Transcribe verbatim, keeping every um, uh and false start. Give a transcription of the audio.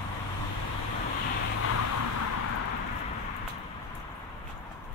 (no speech)